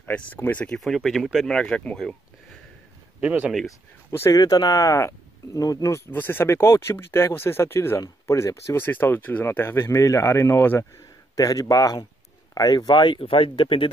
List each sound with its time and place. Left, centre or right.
0.0 s speech: left
0.7 s speech: centre
1.5 s speech: centre
3.2 s speech: centre
4.3 s speech: left
6.1 s speech: left
8.8 s speech: left
10.8 s speech: left
12.5 s speech: left